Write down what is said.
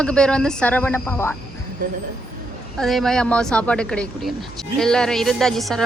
பேர் வந்து சரவண பவான். அதே மாதிரி அம்மா சாப்பாடு கிடைக்கக்கூடிய எல்லாரும் இருந்தாச்சு.